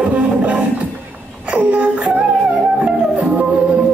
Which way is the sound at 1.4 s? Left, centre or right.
Right.